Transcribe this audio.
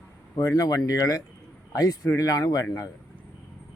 വരുന്ന വണ്ടികൾ ഹൈ സ്പീഡിലാണ് വരുന്നത്.